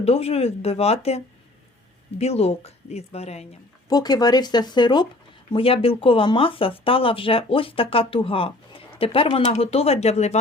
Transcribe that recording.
Продовжую збивати білок із варенням. Поки варився сироп, моя білкова маса стала вже ось така туга. Тепер вона готова для вливання.